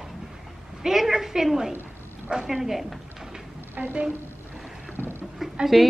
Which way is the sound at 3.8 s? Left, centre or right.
Right.